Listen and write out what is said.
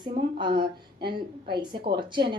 Maximum ഞാൻ പൈസ കുറച്ച് തന്നെ.